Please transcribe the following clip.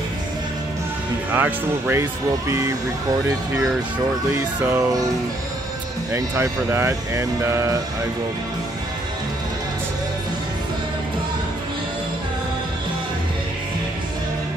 The actual race will be recorded here shortly, so hang tight for that, and I will.